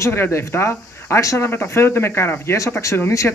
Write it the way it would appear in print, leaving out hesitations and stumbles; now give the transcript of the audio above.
1937 άρχισαν να μεταφέρονται με καραβιές από τα ξερονήσια.